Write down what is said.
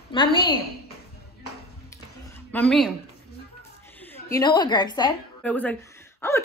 Mommy. Mommy. You know what Greg said? It was like, I'm gonna